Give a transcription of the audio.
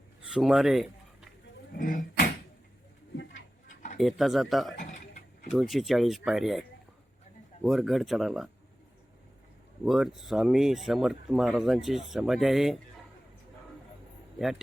सुमारे येता जाता 240 पायरी आहे. वर गड चढायला. वर स्वामी समर्थ महाराजांची समाधी आहे. या.